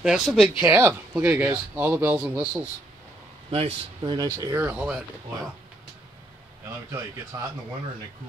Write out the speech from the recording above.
That's a big cab. Look at it, guys. All the bells and whistles. Nice, very nice air, all that. Oh, yeah. And let me tell you, it gets hot in the winter and it cools.